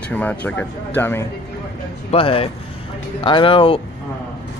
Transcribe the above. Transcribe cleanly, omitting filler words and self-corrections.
Too much, like a dummy. But hey, I know.